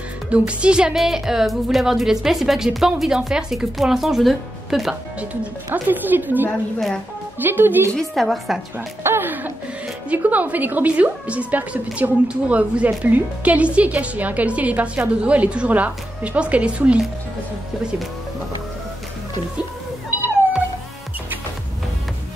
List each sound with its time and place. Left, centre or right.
0.3 s speech: centre
5.7 s a woman's voice: right
7.9 s speech: centre
8.7 s a woman's voice: right